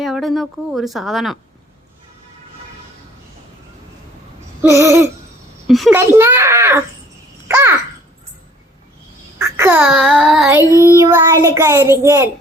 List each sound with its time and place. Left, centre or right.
0.0 s a woman's voice: centre
4.7 s child singing: centre
5.6 s a woman's voice: centre
6.0 s child singing: centre
7.4 s babbling: centre
9.4 s a woman's voice: centre
10.8 s child singing: centre